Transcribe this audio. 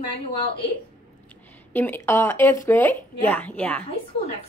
Emmanuel eighth? Eighth grade? Yeah. High school next.